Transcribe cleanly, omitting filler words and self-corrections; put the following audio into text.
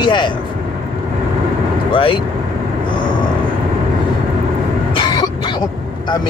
Have, right? I mean,